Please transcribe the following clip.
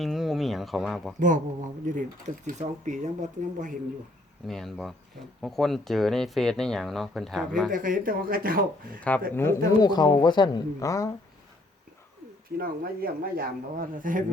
งูมีหยังเข้ามาบ่ บ่อยู่นี่ตั้งสิ2 ปียังบ่เห็นอยู่ แม่นบ่ ครับ บางคนเจอในเฟซในหยังเนาะเพิ่นถามมา ครับเห็นแต่เคยเห็นแต่ของเขาเจ้า ครับหนูงูเข้าว่าซั่นอ๋อ พี่น้องมาเยี่ยมมายามเพราะว่า